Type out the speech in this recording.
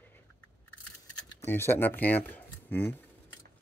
Are you setting up camp? Hmm?